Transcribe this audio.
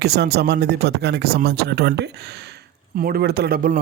కిసాన్ సమ్మాన్ నిధి పథకానికి సంబంధించినటువంటి 3 విడతల డబ్బులను.